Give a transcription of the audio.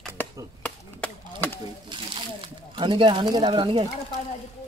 হানি গায়, হানি গায়, আবার হানি গায়।